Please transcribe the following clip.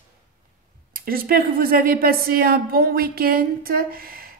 J'espère que vous avez passé un bon week-end.